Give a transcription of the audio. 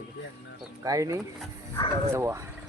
તો કાંઈ નહીં, જુઓ.